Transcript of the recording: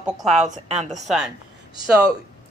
Clouds and the sun. So